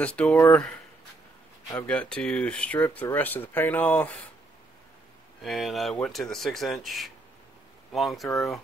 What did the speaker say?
This door, I've got to strip the rest of the paint off, and I went to the 6-inch long throw.